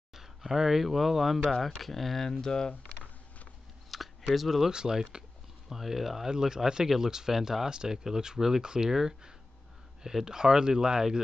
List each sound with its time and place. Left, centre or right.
0.5 s speech: centre
2.4 s speech: centre
3.9 s a sound: centre
4.6 s speech: centre
5.7 s speech: centre